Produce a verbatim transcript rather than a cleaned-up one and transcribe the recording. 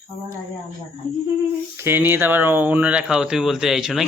সবার আগে আমরা খাই। খেয়ে নিয়ে তারপর অন্যরা খাও, তুমি বলতে চাইছো না?